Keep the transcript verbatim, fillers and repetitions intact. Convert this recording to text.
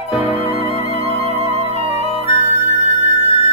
(no speech)